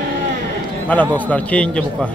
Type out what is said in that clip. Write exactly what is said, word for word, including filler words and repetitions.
Mana do'stlar, keyingi buqa.